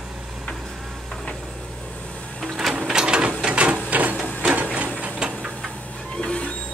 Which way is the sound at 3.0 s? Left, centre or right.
Right.